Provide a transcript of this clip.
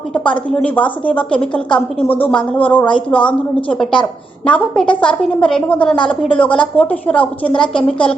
పరిధిలోని Vasudeva chemical company ముందు మంగళవారం రైతులు ఆందోళన చేపట్టారు. నవాబ్పేట సర్వే నెంబర్ 247లో గల కోటేశ్వరరావుకు చెందిన కెమికల్